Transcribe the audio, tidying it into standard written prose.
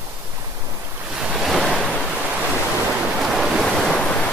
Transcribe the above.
(no speech)